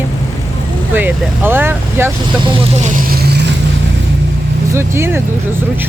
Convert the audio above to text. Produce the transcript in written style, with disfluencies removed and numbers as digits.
Види. Але я щось в такому якомусь взутті не дуже зручно.